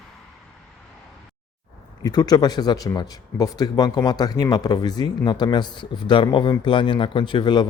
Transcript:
I tu trzeba się zatrzymać, bo w tych bankomatach nie ma prowizji, natomiast w darmowym planie na koncie.